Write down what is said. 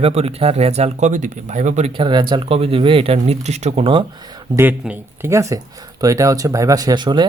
পরীক্ষার রেজাল্ট কবে দিবে? ভাইভা পরীক্ষার রেজাল্ট কবে দিবে এটার নির্দিষ্ট কোনো ডেট নেই, ঠিক আছে? তো এটা হচ্ছে ভাইভা শেষ হলে।